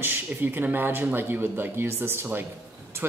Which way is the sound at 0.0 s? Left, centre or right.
Right.